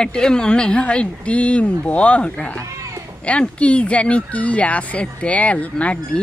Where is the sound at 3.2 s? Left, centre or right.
Centre.